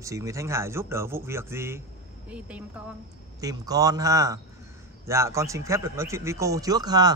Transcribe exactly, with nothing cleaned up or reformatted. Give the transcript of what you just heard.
Sĩ Nguyễn Thanh Hải giúp đỡ vụ việc gì? Đi tìm con. Tìm con ha. Dạ, con xin phép được nói chuyện với cô trước ha.